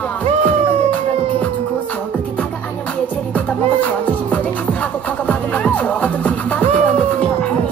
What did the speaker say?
그래 그래 그래도 좀 구웠어. 그게 다가 아니야. 위에 체리도 다 먹었어. 조심스레 키스하고 과감하게 먹어줘. 어떤지 나 표현해주면.